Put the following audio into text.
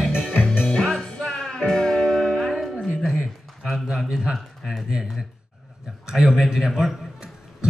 아싸! 아이고 세상에 감사합니다. 네. 자, 가요 메들리 한번.